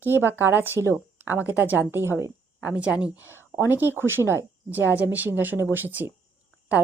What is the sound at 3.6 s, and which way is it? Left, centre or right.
Speech, right.